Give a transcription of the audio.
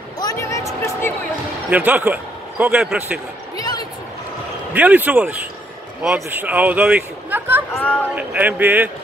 On je već prestigao jednu. Jel tako? Koga je prestigao? Bjelicu. Bjelicu voliš? Odlično. A od ovih Na kampusu. NBA?